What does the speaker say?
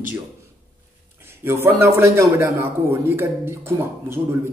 Jiyo. Yoo, fannaa fulanjaŋo be daameŋ, a ko niŋ i ka kuma, musoo doolu be